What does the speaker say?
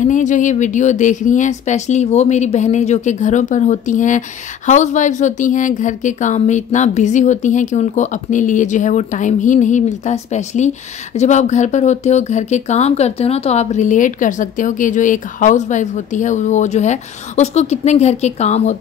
बहनें जो ये वीडियो देख रही हैं, स्पेशली वो मेरी बहनें जो कि घरों पर होती हैं, हाउस वाइफ्स होती हैं, घर के काम में इतना बिज़ी होती हैं कि उनको अपने लिए जो है वो टाइम ही नहीं मिलता। स्पेशली जब आप घर पर होते हो, घर के काम करते हो ना, तो आप रिलेट कर सकते हो कि जो एक हाउस वाइफ होती है वो जो है उसको कितने घर के काम होते।